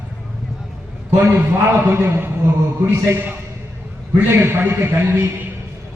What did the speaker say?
கொஞ்சம் வாழ கொஞ்சம் குடிசை, பிள்ளைகள் படிக்க கல்வி.